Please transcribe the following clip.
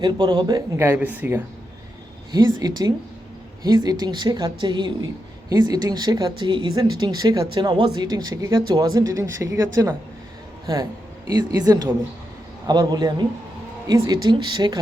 এরপরে হবে গায়েবের সিগা। He's eating, he's eating, সে খাচ্ছে। He's eating, সে খাচ্ছে। He isn't eating, সে খাচ্ছে না। ওয়াজ ইটিং, সে কি খাচ্ছে? ওয়াজেন্ট ইটিং, সে কি খাচ্ছে না? হ্যাঁ, is isn't হবে। আবার বলি আমি, is eating, say.